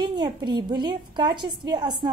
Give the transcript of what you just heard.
Прибыли в качестве основного.